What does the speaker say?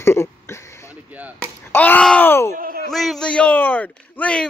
Find a gap. Oh! Leave the yard! Leave.